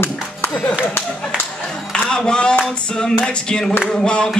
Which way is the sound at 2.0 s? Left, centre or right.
Centre.